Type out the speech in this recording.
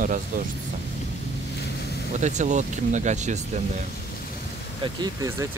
Разложится. Вот эти лодки многочисленные. Какие-то из этих.